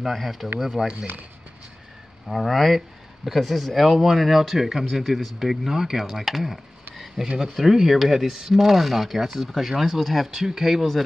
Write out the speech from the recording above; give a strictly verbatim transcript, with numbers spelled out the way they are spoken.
Not have to live like me. All right? Because this is L one and L two. It comes in through this big knockout like that. And if you look through here, we have these smaller knockouts. It's because you're only supposed to have two cables at